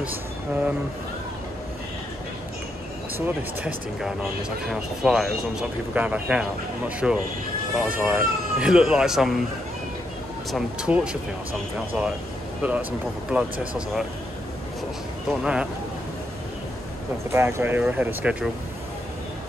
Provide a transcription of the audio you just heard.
I saw this testing going on as I came off the flight. It was almost like people going back out. I'm not sure. But I was like, it looked like some torture thing or something. I was like, it looked like some proper blood test. I was like, oh, don't want that. The bags right here are ahead of schedule.